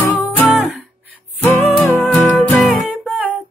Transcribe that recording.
one for me but.